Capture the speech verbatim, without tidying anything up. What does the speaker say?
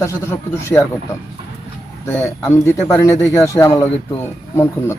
তার সাথে সব কিছু শেয়ার করতাম। তো আমি দিতে পারি না দেখে আসে আমার লগে একটু মন ক্ষুণ্ণ।